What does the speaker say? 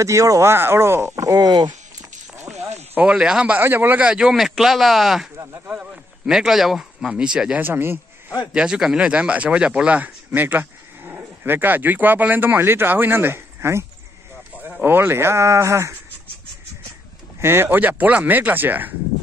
Oro va, oro, o. Olea ha mba'e ojapo la ka'aju mezcla la mezcla ojapo. Mamicha, jahechami. Jahechukami lo mitã mba'éichapa ojapo la mezcla. De ka'aju ikuaapa lento mo'ãi trabajo hína nde. Ani. Olea. Ojapo la mezcla che.